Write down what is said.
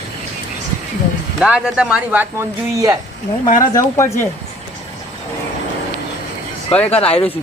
ના જતા, મારી વાત માનજો યાર. નહીં, મારે જવું પડશે. ખરેખર આયરો છું.